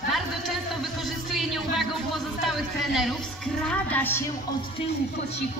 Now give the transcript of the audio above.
Bardzo często wykorzystuje nieuwagę pozostałych trenerów, skrada się od tyłu po cichu.